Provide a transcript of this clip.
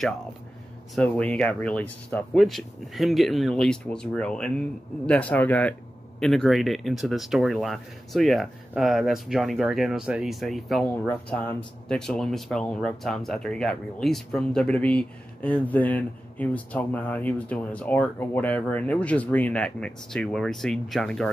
Job. So when he got released and stuff, which him getting released was real, and that's how it got integrated into the storyline. So yeah, that's what Johnny Gargano said. He said he fell on rough times. Dexter Lumis fell on rough times after he got released from WWE, and then he was talking about how he was doing his art or whatever, and it was just reenactments too, where we see Johnny